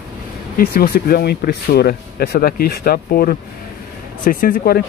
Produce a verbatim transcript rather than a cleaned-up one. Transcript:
E se você quiser uma impressora, essa daqui está por seiscentos e quarenta.